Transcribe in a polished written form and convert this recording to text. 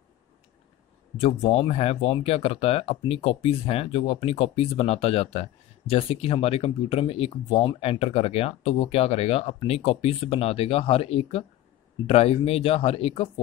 जो वॉर्म है, वॉर्म क्या करता है, अपनी कॉपीज़ हैं जो वो अपनी कॉपीज़ बनाता जाता है। जैसे कि हमारे कंप्यूटर में एक वॉर्म एंटर कर गया तो वो क्या करेगा, अपनी कॉपीज़ बना देगा हर एक ड्राइव में या हर एक।